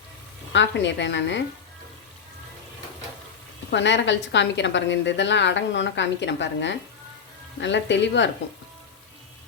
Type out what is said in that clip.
Of பண்ணிடுறேன் நான். கொஞ்ச நேரம் கழித்து காமிக்கிறேன் பாருங்கள். இந்த இதெல்லாம் அடங்கணுன்னு காமிக்கிறேன் பாருங்கள், நல்லா தெளிவாக இருக்கும்.